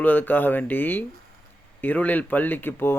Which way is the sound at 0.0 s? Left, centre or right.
Left.